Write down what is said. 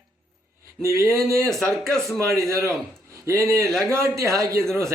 ನೀವೇನೇ ಸರ್ಕಸ್ ಮಾಡಿದರೂ, ಏನೇ ಲಗಾಟಿ ಹಾಕಿದರೂ.